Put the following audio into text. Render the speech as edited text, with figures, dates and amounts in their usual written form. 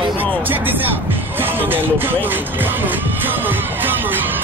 Check this out. In that little bank. Come on, come on, come on.